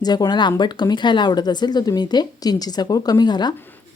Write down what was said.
जर कोणाला आंबट कमी खायला आवडत असेल तर तुम्ही इथे चिंचेचा कोळ कमी घाला.